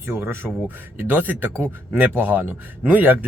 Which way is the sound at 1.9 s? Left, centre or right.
Right.